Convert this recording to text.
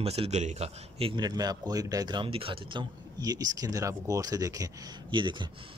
Muscle गलेगा। एक minute, मैं आपको एक डायग्राम दिखा देता हूँ। ये इसके अंदर आप गौर से देखें, ये देखें।